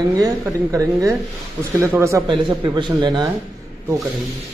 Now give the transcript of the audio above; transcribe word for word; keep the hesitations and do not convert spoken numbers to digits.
Cutting करेंगे, उसके लिए थोड़ा सा पहले से प्रिपरेशन लेना है तो करेंगे।